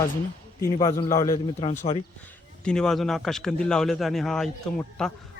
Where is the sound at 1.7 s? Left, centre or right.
Left.